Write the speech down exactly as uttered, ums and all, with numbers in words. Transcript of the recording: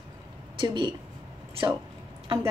Too big. So I'm gonna